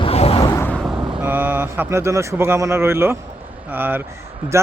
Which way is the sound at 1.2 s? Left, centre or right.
Right.